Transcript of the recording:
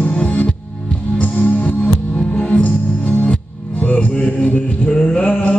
But when they turn out.